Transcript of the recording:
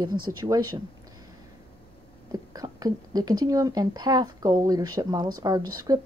Given situation. The continuum and path goal leadership models are